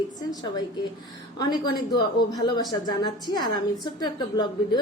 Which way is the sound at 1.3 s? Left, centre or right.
Centre.